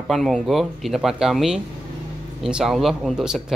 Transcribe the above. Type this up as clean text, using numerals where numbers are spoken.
Monggo di tempat kami, insya Allah untuk segala.